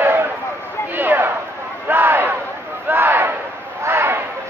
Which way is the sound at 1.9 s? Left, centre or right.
Right.